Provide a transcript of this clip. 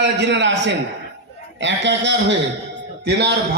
যিনারা আসেন একাকার হয়ে তেনার।